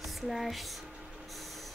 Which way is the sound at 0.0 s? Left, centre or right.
Centre.